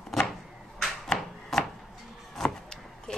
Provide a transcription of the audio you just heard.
Okay.